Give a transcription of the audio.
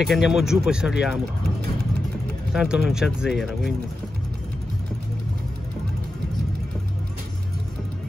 Che andiamo giù, poi saliamo. Tanto non c'è zero, quindi.